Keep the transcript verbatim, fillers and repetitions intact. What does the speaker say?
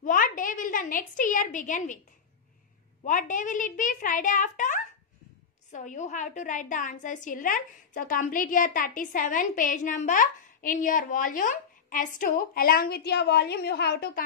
What day will the next year begin with? What day will it be? Friday after? So you have to write the answers, children. So complete your thirty-seven page number in your volume S two. Along with your volume, you have to